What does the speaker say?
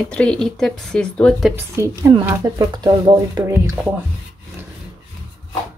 I tepsisë, duhet tepsi e madhe për këtë lloj byreku.